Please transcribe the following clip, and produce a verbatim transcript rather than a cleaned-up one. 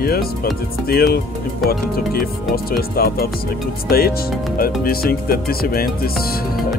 Years, but it's still important to give Austria startups a good stage. Uh, we think that this event is a